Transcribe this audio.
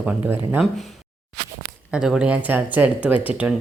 കൊണ്ടുവരണം. അതുകൂടി ഞാൻ ചതച്ചെടുത്ത് വെച്ചിട്ടുണ്ട്.